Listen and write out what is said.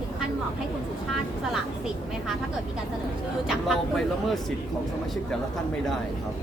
ถึงขั้นบอกให้คุณสุชาติสละสิทธิ์ไหมคะ ถ้าเกิดมีการเสนอชื่อจาก เราไปละเมิดสิทธิ์ของสมาชิกแต่ละท่านไม่ได้ครับ